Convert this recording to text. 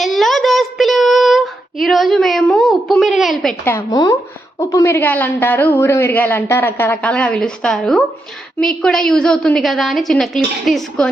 Hello దోస్తులు, ఈరోజు మేము ఉప్పు మిరగాయలు పెట్టాము. ఉప్పు మిరగాయలు అంటారు, ఊరు మిరగాయలు అంటారు, రకరకాలుగా పిలుస్తారు. మీకు కూడా యూజ్ అవుతుంది కదా అని చిన్న క్లిప్ తీసుకొని.